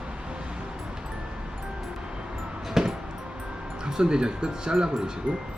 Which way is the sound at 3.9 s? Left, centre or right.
Centre.